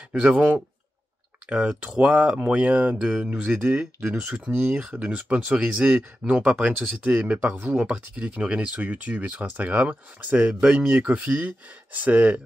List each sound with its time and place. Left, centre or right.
0.1 s speech: centre